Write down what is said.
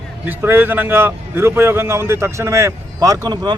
నిష్ప్రయోజనంగా నిరుపయోగంగా ఉంది. తక్షణమే పార్కును